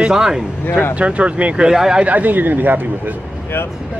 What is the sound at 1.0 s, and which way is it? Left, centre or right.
Speech, right.